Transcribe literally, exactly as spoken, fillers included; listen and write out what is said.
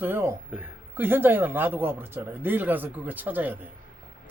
그 현장에다 놔두고 와버렸잖아요. 내일 가서 그거 찾아야 돼.